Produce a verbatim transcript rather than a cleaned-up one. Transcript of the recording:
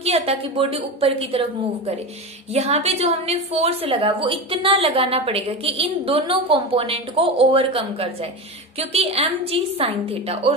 किया ताकि बॉडी ऊपर की तरफ मूव करे। यहाँ पे जो हमने फोर्स लगा वो इतना लगाना पड़ेगा कि इन दोनों कंपोनेंट को ओवरकम कर जाए, क्योंकि M G sine theta और।